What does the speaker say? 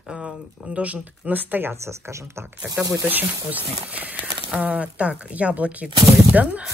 Он должен настояться, скажем так. Тогда будет очень вкусный. Так, яблоки Golden.